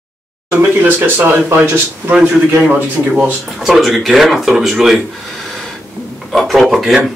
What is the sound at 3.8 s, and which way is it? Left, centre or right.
Speech, centre.